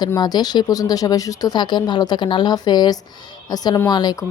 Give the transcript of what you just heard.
মাঝে। সেই পর্যন্ত সবাই সুস্থ থাকেন, ভালো থাকেন। আল্লাহ হাফেজ। আসসালামু আলাইকুম।